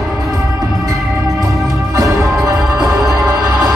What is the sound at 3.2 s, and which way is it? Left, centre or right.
Music, right.